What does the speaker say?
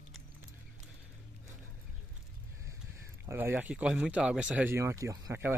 Olha aí, aqui corre muita água essa região aqui, ó. Aquela